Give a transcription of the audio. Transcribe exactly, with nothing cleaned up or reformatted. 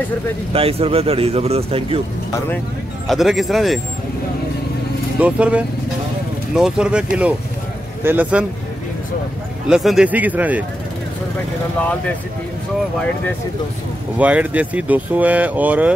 ढाई सौ रुपये धड़ी, जबरदस्त, thank you. अदरक किस तरह जी? दो सौ रुपये, नौ सौ रुपये किलो। ते लहसुन? लहसुन देसी किस तरह जी? तीन सौ रुपये किलो। लाल देसी तीन सौ, वाइट देसी दो सौ। वाइट देसी दो सौ है और।